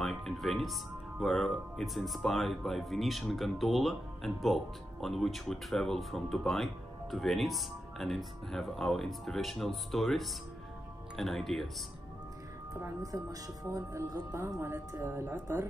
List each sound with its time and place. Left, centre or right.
0.0 s music: centre
1.2 s speech: centre
13.0 s speech: right
15.0 s speech: right
15.3 s speech: right